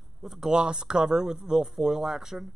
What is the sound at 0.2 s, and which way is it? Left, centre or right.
Speech, centre.